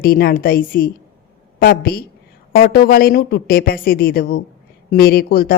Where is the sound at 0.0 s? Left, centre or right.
Left.